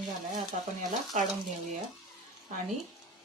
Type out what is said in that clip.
झालाय. आता आपण याला काढून घेऊया आणि.